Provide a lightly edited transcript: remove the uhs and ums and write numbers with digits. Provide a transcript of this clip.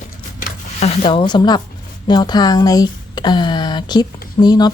อ่ะเดี๋ยวสำหรับแนวทางใน คลิปนี้เนาะ